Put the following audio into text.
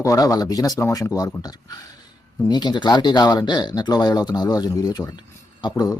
కూడా వాళ్ళ బిజినెస్ ప్రమోషన్కి వాడుకుంటారు. మీకు ఇంకా క్లారిటీ కావాలంటే నెట్లో వైరల్ అవుతున్న అల్లు అర్జున్ వీడియో చూడండి, అప్పుడు.